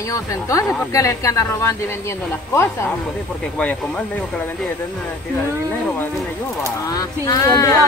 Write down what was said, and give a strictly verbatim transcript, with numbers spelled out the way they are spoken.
Entonces, porque él es el que anda robando y vendiendo las cosas. Ah, pues sí, porque vaya, como él me dijo que la vendía y tenía necesidad de dinero, va, vine yo, va. Ah, Sí, él dijo.